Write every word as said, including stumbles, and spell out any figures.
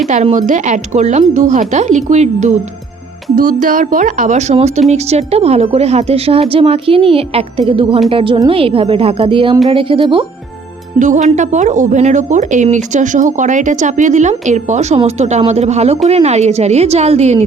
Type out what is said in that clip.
তার মধ্যে অ্যাড করলাম দু হাতা লিকুইড দুধ। দুধ দেওয়ার পর আবার সমস্ত মিক্সচারটা ভালো করে হাতের সাহায্যে মাখিয়ে নিয়ে এক থেকে দু ঘন্টার জন্য এইভাবে ঢাকা দিয়ে আমরা রেখে দেব। দু ঘন্টা পর ওভেনের ওপর এই মিক্সচার সহ কড়াইটা চাপিয়ে দিলাম। এরপর সমস্তটা আমাদের ভালো করে নাড়িয়ে চাড়িয়ে জাল দিয়ে নিতে।